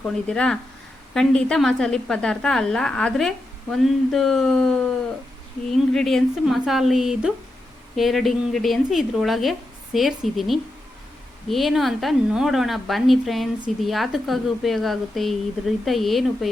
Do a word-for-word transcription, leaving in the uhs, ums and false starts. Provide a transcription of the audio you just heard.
ಅಂದ್ಕೊಂಡಿದ್ದೀರಾ? ಖಂಡಿತ ಮಸಾಲೆ ಪದಾರ್ಥ ಅಲ್ಲ. ಆದರೆ ಒಂದು ಇಂಗ್ರೀಡಿಯೆಂಟ್ಸ್ ಮಸಾಲೆದು ಎರಡು ಇಂಗ್ರೀಡಿಯೆಂಟ್ಸ್ ಇದ್ರೊಳಗೆ ಸೇರಿಸಿದ್ದೀನಿ. ಏನು ಅಂತ ನೋಡೋಣ ಬನ್ನಿ ಫ್ರೆಂಡ್ಸ್. ಇದು ಯಾತಕ್ಕಾಗಿ ಉಪಯೋಗ ಆಗುತ್ತೆ, ಇದರಿಂದ ಏನು ಉಪಯೋಗ?